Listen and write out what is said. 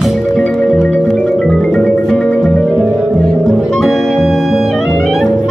(no speech)